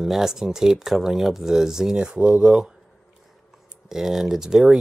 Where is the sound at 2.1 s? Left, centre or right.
Right.